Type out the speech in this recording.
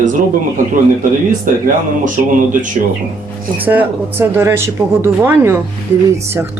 Зробимо контрольний перевіз та глянемо, що воно до чого. Оце, до речі, по годуванню. Дивіться, хто.